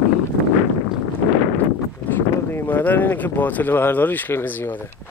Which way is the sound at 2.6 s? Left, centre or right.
Left.